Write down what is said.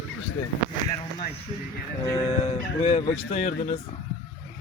İşte buraya vakit ayırdınız.